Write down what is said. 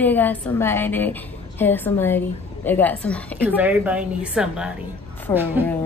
They got somebody that has somebody that got somebody. Because everybody needs somebody. For real.